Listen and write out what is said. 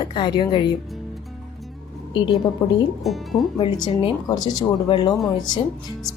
കാര്യവും കഴിയും. ഇടിയപ്പപ്പൊടിയിൽ ഉപ്പും വെളിച്ചെണ്ണയും കുറച്ച് ചൂടുവെള്ളവും ഒഴിച്ച്.